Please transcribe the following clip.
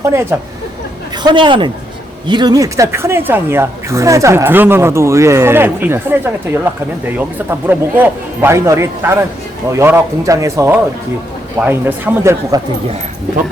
편해장. 편애하는 이름이 그냥 편해장이야. 편하잖아. 네, 들어만 봐도, 예, 우리 편해. 편해장에서 연락하면 돼. 여기서 다 물어보고 와이너리 다른 여러 공장에서 이렇게 와인을 사면 될 것 같아. 이게.